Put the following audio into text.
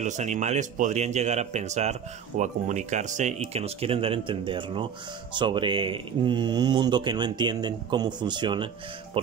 Los animales podrían llegar a pensar o a comunicarse y que nos quieren dar a entender, ¿no? Sobre un mundo que no entienden cómo funciona.